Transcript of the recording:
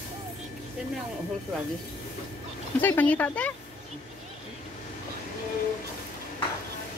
Yan yung horseradish. Unsay pangita te?